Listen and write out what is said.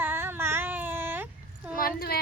மருந்து.